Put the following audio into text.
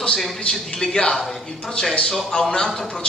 Semplice di legare il processo a un altro processo.